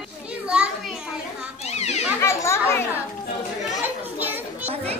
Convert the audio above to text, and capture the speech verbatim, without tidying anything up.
We love Mary Poppins. I love Mary Poppins. Excuse me.